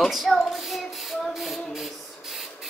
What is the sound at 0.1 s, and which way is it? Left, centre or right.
Child singing, centre.